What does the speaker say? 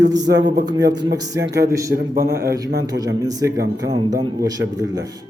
Yıldızname bakımı yaptırmak isteyen kardeşlerim bana Ercüment Hocam Instagram kanalından ulaşabilirler.